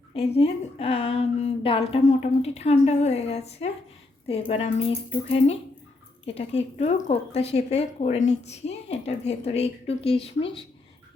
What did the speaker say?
এই যে ডালটা মোটামুটি ঠান্ডা হয়ে গেছে। তো এবার আমি একটুখানি এটাকে একটু কোপ্তা শেপে করে নিচ্ছি। এটার ভেতরে একটু কিশমিশ।